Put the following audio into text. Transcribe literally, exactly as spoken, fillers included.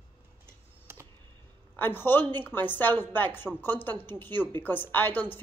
I'm holding myself back from contacting you because I don't